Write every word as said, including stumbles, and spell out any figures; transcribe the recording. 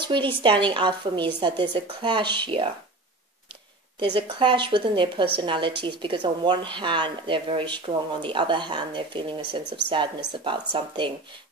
What's really standing out for me is that there's a clash here. There's a clash within their personalities because on one hand, they're very strong. On the other hand, they're feeling a sense of sadness about something.